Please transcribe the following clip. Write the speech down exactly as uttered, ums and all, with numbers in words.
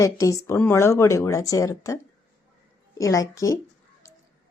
Teaspoon മുളക് പൊടി കൂടെ ചേർത്ത് ഇളക്കി.